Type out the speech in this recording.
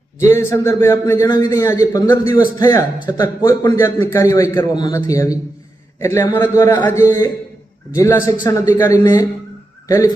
જે સંદર્ભે આપને જણાવી દઈએ, આજે 15 દિવસ થયા છતાં કોઈ પણ જાતની કાર્યવાહી કરવામાં નથી આવી. એટલે અમારા દ્વારા આજે જિલ્લા શિક્ષણ અધિકારીને ટેલિફોન.